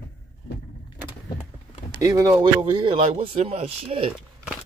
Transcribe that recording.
Even though we over here, like, what's in my shit?